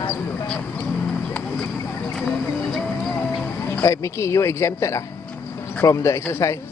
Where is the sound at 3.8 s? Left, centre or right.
Left.